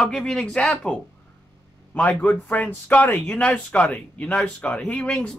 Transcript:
I'll give you an example. My good friend Scotty, you know Scotty, you know Scotty. He rings